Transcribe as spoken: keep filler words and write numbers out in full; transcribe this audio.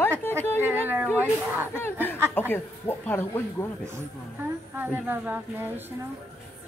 Like that girl, you like that girl, you like that. Okay, what part of where you growing up at? Where you growing up? Huh? I live over off National.